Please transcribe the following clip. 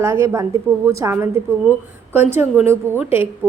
అలాగే బంతి పువ్వు, చామంతి పువ్వు, కొంచెం గునుగు పువ్వు, టేకు పువ్వు.